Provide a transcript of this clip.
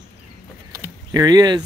Here he is.